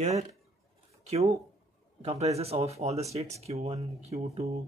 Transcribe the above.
Here Q comprises of all the states Q1, Q2,